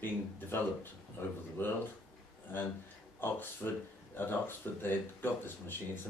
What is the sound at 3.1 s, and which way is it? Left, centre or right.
Speech, left.